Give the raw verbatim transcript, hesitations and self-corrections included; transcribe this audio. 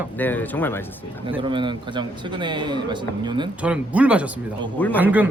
네, 정말 맛있었습니다. 네, 그러면은 가장 최근에 마신 음료는? 저는 물 마셨습니다. 어, 물 방금.